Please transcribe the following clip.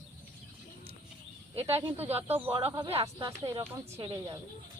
এটা কিন্তু যত বড় হবে আস্তে আস্তে এরকম ছেড়ে যাবে।